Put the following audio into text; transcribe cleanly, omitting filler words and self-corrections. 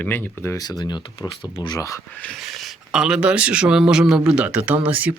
Ремені подивився до нього, то просто був жах. Але далі що ми можемо наблюдати? Там у нас є.